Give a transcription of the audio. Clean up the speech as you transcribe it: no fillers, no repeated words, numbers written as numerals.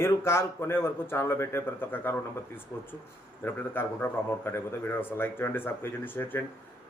మీరు కారు కొనే వరకు ఛానల్లో పెట్టే ప్రతి ఒక్క కారు నెంబర్ తీసుకోవచ్చు. మీరు ఎప్పుడైతే కారు కొంటారో అప్పుడు అమౌంట్ కట్ అయిపోతే. వీడియో లైక్ చేయండి, సబ్స్క్రైబ్ చేయండి, షేర్ చేయండి.